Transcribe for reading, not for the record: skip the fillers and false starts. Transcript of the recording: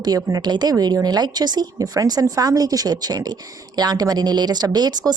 ఉపయోగపడినట్లయితే వీడియోని లైక్ చేసి మీ friends and ఫ్యామిలీకి షేర్ చేయండి. ఇలాంటి మరిన్ని లేటెస్ట్ అప్డేట్స్ కోసం.